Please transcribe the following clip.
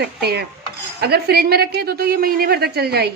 सकते हैं। अगर फ्रिज में रखें तो ये महीने भर तक चल जाएगी।